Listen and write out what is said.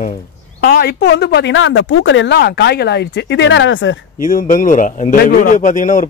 இப்போ வந்து பாத்தீங்கன்னா அந்த பூக்கள் எல்லாம் காய்கள் ஆயிடுச்சு. இது என்ன ரகம் சார்? இது பெங்களூரா. இந்த வீடியோ பாத்தீங்கன்னா ஒரு